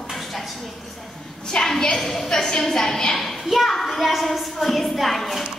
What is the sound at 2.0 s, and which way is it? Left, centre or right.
Speech, centre.